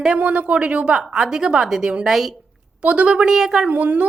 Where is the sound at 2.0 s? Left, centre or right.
Centre.